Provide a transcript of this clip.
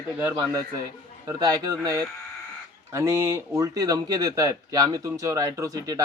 इथे घर बांधायचं आहे, तर ते ऐकतच नाहीत आणि उलटी धमकी देत आहेत की आम्ही तुमच्यावर ॲट्रोसिटी.